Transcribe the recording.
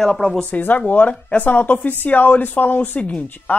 Ela para vocês agora. Essa nota oficial, eles falam o seguinte: a